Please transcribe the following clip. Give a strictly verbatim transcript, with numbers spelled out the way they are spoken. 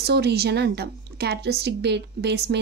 Reason అంటాం. Characteristic బే basement.